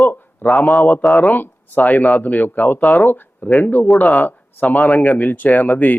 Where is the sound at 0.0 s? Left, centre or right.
Left.